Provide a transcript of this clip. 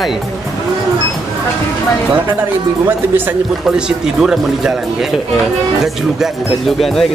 Soalnya kan dari ibu-ibu mah bisa nyebut polisi tidur namun di jalan ge. Gajlugan. Gajlugan.